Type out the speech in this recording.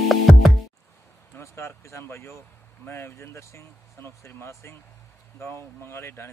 नमस्कार किसान भाइयों, मैं विजेंद्र सिंह सन ऑफ श्री महा सिंह, गांव मंगाली ढाणी।